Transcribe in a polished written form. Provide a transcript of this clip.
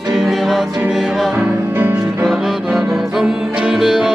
Tu verras, tu verras, tu verras.